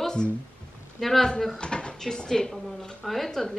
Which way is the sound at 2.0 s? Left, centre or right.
Left.